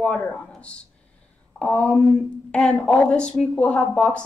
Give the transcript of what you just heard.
Water on us. And all this week we'll have boxes.